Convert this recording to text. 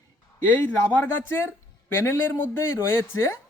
এই রাবার গাছের প্যানেলের মধ্যেই রয়েছে।